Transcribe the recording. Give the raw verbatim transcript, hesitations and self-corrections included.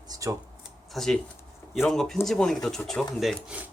그쵸? 사실 이런 거 편지 보는 게 더 좋죠. 근데.